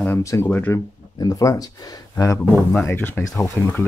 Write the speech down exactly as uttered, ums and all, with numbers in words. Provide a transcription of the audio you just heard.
Um, single bedroom in the flat, uh, but more than that, it just makes the whole thing look a little